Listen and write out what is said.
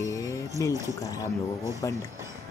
मिल चुका है हम लोगों को बंडल।